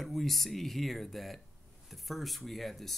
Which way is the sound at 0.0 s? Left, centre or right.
Centre.